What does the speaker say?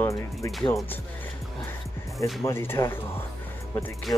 The guilt is Muddy Taco, but the guilt.